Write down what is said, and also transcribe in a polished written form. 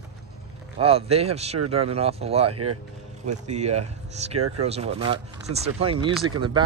Wow, they have sure done an awful lot here with the scarecrows and whatnot. Since they're playing music in the back.